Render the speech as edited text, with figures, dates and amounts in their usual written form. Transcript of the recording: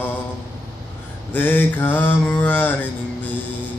They come running to me.